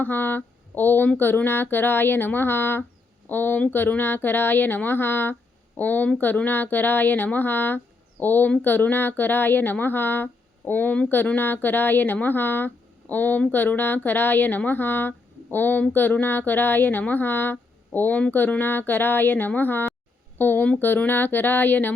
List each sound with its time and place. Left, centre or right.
0.0 s speech: left